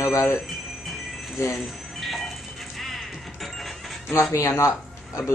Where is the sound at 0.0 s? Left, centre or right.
Left.